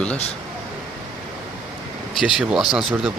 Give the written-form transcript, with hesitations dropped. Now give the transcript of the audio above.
Keşke bu asansörde.